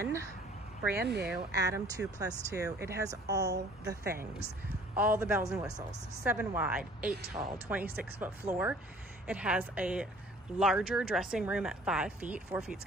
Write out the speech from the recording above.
Brand new Atom 2+2. It has all the things, all the bells and whistles. 7 wide, 8 tall, 26-foot floor. It has a larger dressing room at 5 feet. 4 feet's